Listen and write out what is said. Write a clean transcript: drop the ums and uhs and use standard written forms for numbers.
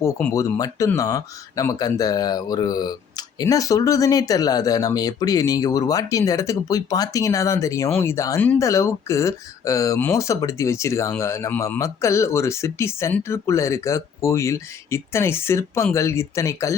போகும்போது மட்டும்தான் நமக்கு அந்த ஒரு என்ன சொல்கிறதுனே தெரில. அதை நம்ம எப்படி நீங்கள் ஒரு வாட்டி இந்த இடத்துக்கு போய் பார்த்தீங்கன்னா தான் தெரியும். இதை அந்த அளவுக்கு மோசப்படுத்தி வச்சுருக்காங்க நம்ம மக்கள். ஒரு சிட்டி சென்டருக்குள்ளே இருக்க கோயில், இத்தனை சிற்பங்கள், இத்தனை கல்.